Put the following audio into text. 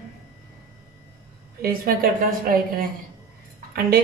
फिर इसमें cutlets fry करेंगे। अंडे।